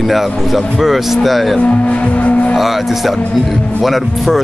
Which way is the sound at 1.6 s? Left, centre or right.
Left.